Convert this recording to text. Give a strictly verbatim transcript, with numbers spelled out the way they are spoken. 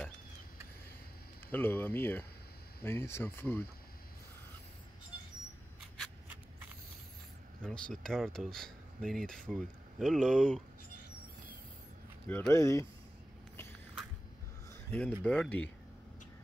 Hello, I'm here. I need some food. And also turtles, they need food. Hello! We are ready. Even the birdie.